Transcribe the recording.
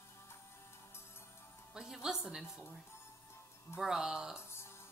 What he listening for? Bruh.